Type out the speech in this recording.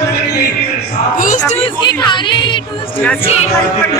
ठूस ठूस के खा रहे हैं ये, ठूस ठूस के।